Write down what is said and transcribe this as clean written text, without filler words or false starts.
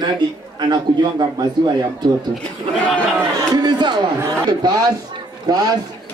Nani anakunywanga maziwa ya mtoto? Si ni sawa? Bas, bas.